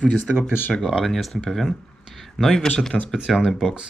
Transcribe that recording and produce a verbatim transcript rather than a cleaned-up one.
dwudziestego pierwszego, ale nie jestem pewien. No i wyszedł ten specjalny box.